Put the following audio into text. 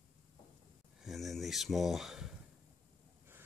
And then the small